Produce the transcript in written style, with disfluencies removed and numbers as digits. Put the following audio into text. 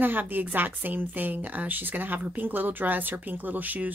Going to have the exact same thing. She's going to have her pink little dress, her pink little shoes.